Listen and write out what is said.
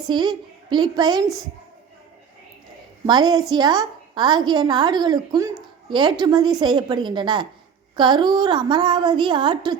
Philippines, Malaysia ஆகிய நாடுகளுக்கும் ஏற்றுமதி செய்யப்படுகின்றன. கரூர் அமராவதி ஆற்று.